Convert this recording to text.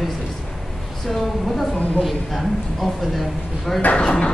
So Vodafone worked with them and offer them the very cheap.